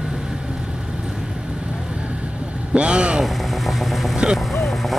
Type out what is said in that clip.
Wow.